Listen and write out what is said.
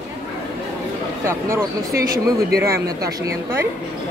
Так, народ, ну все еще мы выбираем Наташе янтарь.